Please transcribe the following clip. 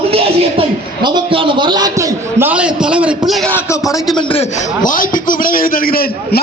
தேசியத்தை, நமக்கான வரலாற்றை நாளைய தலைவரை பிள்ளைகளாக்க படைக்கும் என்று வாய்ப்புக்கு விடைபெறுகிறேன். தருகிறேன்.